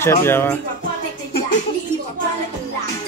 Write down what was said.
Chef ya wa.